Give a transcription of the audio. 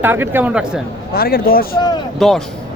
Target কেমন রাখছেন? Target 10। 10।